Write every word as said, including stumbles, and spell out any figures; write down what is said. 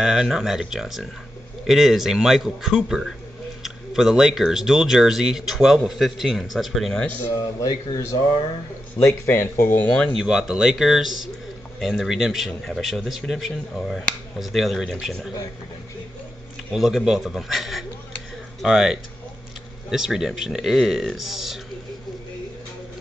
Uh, not Magic Johnson. It is a Michael Cooper for the Lakers. Dual jersey, twelve of fifteen. So that's pretty nice. The Lakers are... Lake Fan four one one, you bought the Lakers and the redemption. Have I showed this redemption or was it the other redemption? Back redemption. We'll look at both of them. All right. This redemption is...